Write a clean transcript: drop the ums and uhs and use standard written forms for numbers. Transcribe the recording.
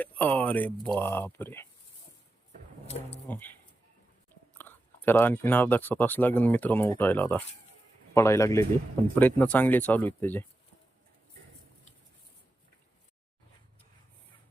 अरे बापरे, त्याला आणखीन अर्धा तास लागेल मित्रांनो उठायला. आता पडायला लागले ते, पण प्रयत्न चांगले चालू आहेत त्याचे.